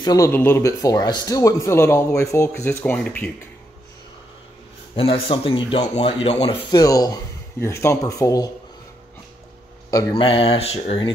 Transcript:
Fill it a little bit fuller. I still wouldn't fill it all the way full because it's going to puke. And that's something you don't want. You don't want to fill your thumper full of your mash or anything.